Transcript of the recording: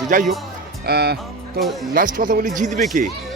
যাই হোক, তো লাস্ট কথা বলি, জিতবে কে?